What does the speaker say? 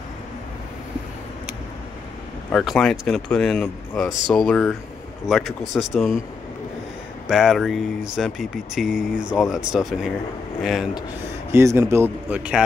Our client's going to put in a solar electrical system, batteries, MPPTs, all that stuff in here. And he is going to build a